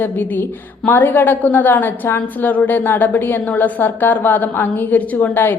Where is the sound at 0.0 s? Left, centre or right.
Left.